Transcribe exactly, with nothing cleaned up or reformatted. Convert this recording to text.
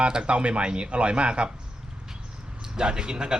จากเตาใหม่ๆนี่อร่อยมากครับ อยากจะกินทั้งกระ